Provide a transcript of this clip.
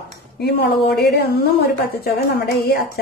ഈ മുളക് പൊടിയുടെ ഒന്നും ഒരു പച്ചച്ചുവ നമ്മുടെ ഈ